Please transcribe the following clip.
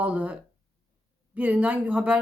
Birinden haber.